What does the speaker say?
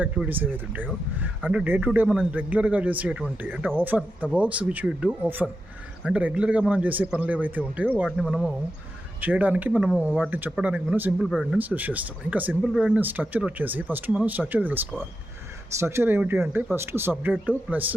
Activities ఏవైతే ఉంటాయో, అంటే day to day మనం రెగ్యులర్గా చేసేటువంటి, అంటే often, the works which we do often, అంటే రెగ్యులర్గా మనం చేసే పనులు ఏవైతే ఉంటాయో వాటిని మనము చేయడానికి, మనము వాటిని చెప్పడానికి మనం simple present tense use చేస్తాం. ఇంకా simple present tense structure వచ్చేసి ఫస్ట్ మనం స్ట్రక్చర్ తెలుసుకోవాలి. స్ట్రక్చర్ ఏమిటి అంటే first subject plus.